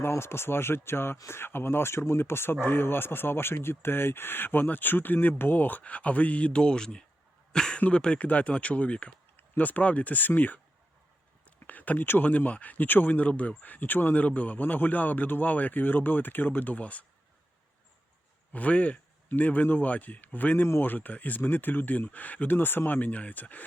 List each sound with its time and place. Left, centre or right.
0.1 s speech: left; by 7.0 s centre
7.5 s cough: centre
7.8 s a man's voice: left
18.5 s a man's voice: left